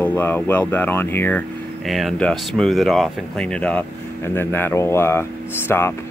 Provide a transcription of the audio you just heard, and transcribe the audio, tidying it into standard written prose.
We'll weld that on here and smooth it off and clean it up, and then that'll stop.